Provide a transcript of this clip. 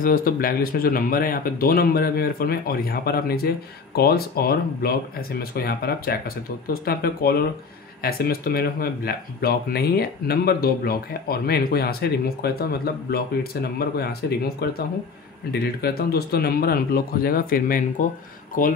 दोस्तों black list में जो नंबर है यहाँ पे 2 नंबर है अभी मेरे फ़ोन में, और यहाँ पर आप नीचे कॉल्स और ब्लॉक SMS को यहाँ पर आप चेक कर सकते हो। दोस्तों यहाँ पे कॉल और SMS तो मेरे फ़ोन में ब्लॉक नहीं है, नंबर 2 ब्लॉक है और मैं इनको यहाँ से रिमूव करता हूँ, मतलब ब्लॉक लिस्ट से नंबर को यहाँ से रिमूव करता हूँ, डिलीट करता हूँ। दोस्तों नंबर अनब्लॉक हो जाएगा, फिर मैं इनको कॉल।